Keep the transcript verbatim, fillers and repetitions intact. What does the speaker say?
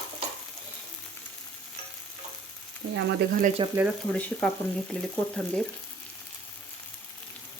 यामध्ये घालायची आपल्याला थोडीशी कापून घेतलेली कोथिंबीर.